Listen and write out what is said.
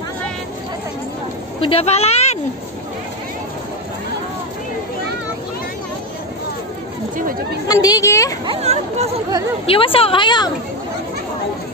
Bunda Valen. Endi iki? Ya wes ayo.